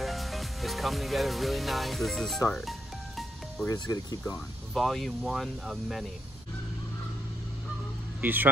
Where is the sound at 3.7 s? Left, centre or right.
Left.